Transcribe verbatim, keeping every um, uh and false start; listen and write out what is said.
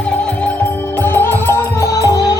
Ram.